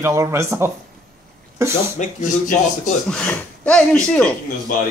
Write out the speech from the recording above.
All over myself. Don't make your loot fall off the cliff. Hey, new shield! Kicking those bodies.